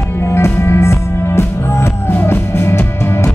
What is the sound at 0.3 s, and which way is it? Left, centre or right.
Music, left.